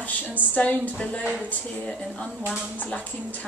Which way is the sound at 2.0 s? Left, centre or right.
Centre.